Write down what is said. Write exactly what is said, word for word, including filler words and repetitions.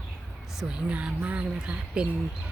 สวยงามมากนะคะ เป็น